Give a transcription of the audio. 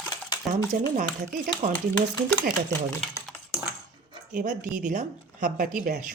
দাম যেন না থাকে, এটা কন্টিনিউয়াস কিন্তু ফেটাতে হবে। এবার দিয়ে দিলাম হাফ বাটি বেসন।